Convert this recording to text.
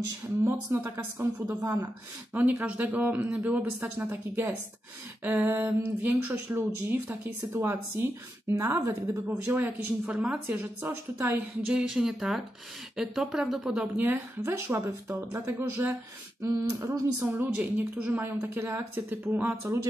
Mocno taka skonfudowana. No nie każdego byłoby stać na taki gest. Większość ludzi w takiej sytuacji, nawet gdyby powzięła jakieś informacje, że coś tutaj dzieje się nie tak, to prawdopodobnie weszłaby w to, dlatego że różni są ludzie i niektórzy mają takie reakcje typu, a co ludzie